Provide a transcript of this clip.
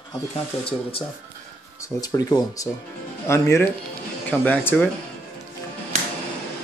of the cocktail table itself. So that's pretty cool. So unmute it, come back to it.